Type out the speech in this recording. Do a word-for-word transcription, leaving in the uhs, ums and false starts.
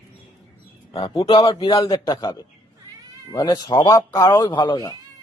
হ্যাঁ, পুটু আবার বিড়ালদেরটা খাবে। মানে স্বভাব কারোই ভালো না।